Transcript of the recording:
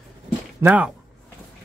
Now,